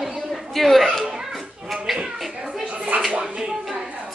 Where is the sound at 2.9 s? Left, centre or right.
Right.